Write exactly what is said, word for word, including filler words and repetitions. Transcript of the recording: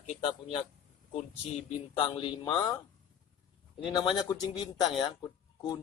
Kita punya kunci bintang lima. Ini namanya kucing bintang ya.